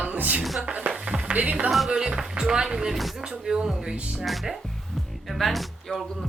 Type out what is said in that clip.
Yanlış. Dediğim daha böyle cuma günleri bizim çok yoğun oluyor iş yerde. Ve ben yorgunluk.